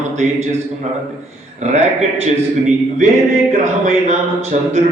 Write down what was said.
ఏం చేసుకున్నాడంటే రాకెట్ చేసుకుని వేరే గ్రహమైన చంద్రుడి.